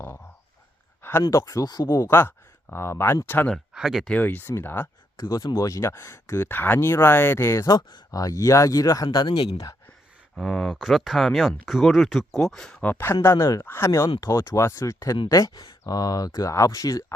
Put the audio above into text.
한덕수 후보가 만찬을 하게 되어 있습니다. 그것은 무엇이냐? 그 단일화에 대해서 이야기를 한다는 얘기입니다. 그렇다면 그거를 듣고 판단을 하면 더 좋았을 텐데 그 9시.